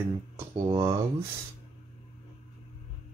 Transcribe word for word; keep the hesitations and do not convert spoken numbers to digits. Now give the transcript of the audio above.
And gloves.